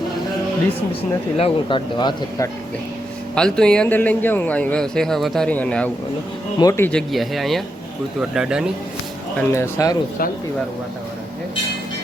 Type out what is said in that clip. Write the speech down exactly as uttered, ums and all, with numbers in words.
Dish બીસ નથી લાવું, કાઢ દઉં, હાથ જ કાઢી દે. હાલ તું અહીં અંદર લઈને જાઉં, અહીં સેહા વધારી અને આવું. અને મોટી જગ્યા છે અહીંયા ભૂતવડ દાદાની અને સારું શાંતિવાળું વાતાવરણ છે.